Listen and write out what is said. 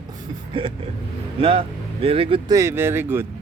Na, very good to eh, very good.